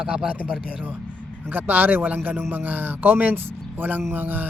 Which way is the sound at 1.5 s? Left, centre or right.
Right.